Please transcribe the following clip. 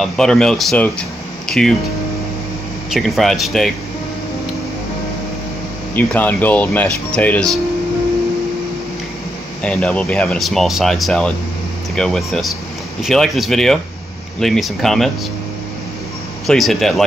Buttermilk soaked cubed chicken fried steak, Yukon Gold mashed potatoes, and we'll be having a small side salad to go with this. If you like this video, leave me some comments. Please hit that like.